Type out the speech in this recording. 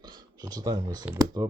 Przeczytajmy sobie to.